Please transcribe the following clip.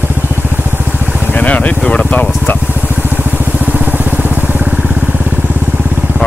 അങ്ങനെയാണ് ഇവിടുത്തെ അവസ്ഥ.